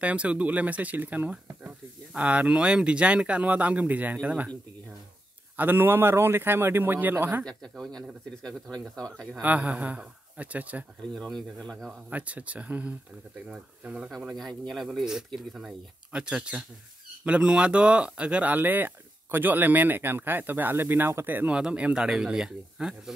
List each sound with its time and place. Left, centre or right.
0.0 s speech: right
5.6 s speech: right
7.4 s speech: centre
9.4 s speech: right
11.1 s speech: centre
12.1 s speech: right
15.0 s speech: centre
16.1 s speech: centre; by 21.1 s right
21.5 s speech: centre